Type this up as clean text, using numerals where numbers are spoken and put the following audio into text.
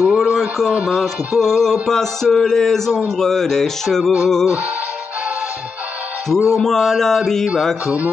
Au loin comme un troupeau passent les ombres des chevaux. Pour moi la vie va commencer.